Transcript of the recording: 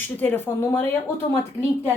Telefon numaraya otomatik linkler.